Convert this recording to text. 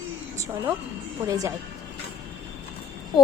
চলো পরে যাই।